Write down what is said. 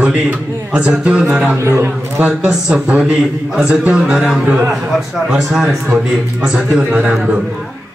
भोलि अझ त्यो नराम्रो, कर्कश बोली अझ त्यो नराम्रो, वर्षा र खोली अझ त्यो नराम्रो।